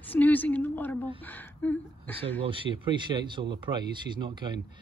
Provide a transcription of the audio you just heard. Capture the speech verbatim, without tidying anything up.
Snoozing in the water bowl. And so while she appreciates all the praise, she's not going,